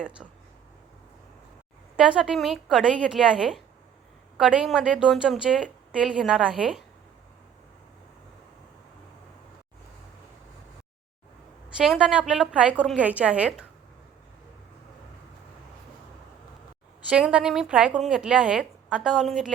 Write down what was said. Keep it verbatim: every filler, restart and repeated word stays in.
त्यासाठी मी कढई घेतली आहे. कढईमध्ये दोन चमचे तेल घेणार आहे. शेंगदाणे आपल्याला फ्राय करून घ्यायचे आहेत. शेंगदाणे मी फ्राय करून घेतले आहेत. आता घालून घेतले.